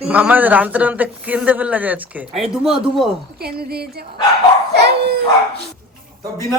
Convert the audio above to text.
মামা রানতে রানতে কেঁদে ফেললা যে আজকে। এই দুবো দুবো। কেন দিয়েছে? তো বিনা।